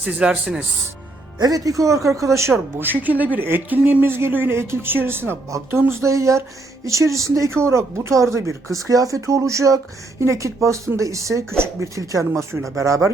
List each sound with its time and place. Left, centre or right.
0.2 s speech: centre
1.4 s speech: right
2.5 s speech: right
5.7 s speech: right
8.9 s speech: right